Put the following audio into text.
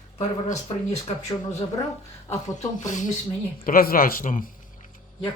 Перший раз приніс копчену, забрав, а потім приніс мені Прозрачном.